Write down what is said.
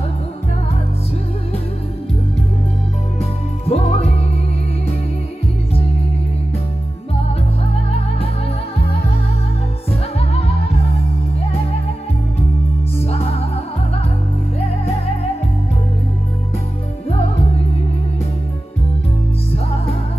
바보 같은 눈물 보이지 마라. 사랑해 사랑해 너를 사랑해.